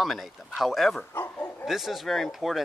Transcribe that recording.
Dominate them. However, this is very important.